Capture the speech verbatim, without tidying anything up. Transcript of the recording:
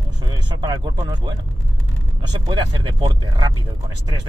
Eso, eso para el cuerpo no es bueno. No se puede hacer deporte rápido y con estrés.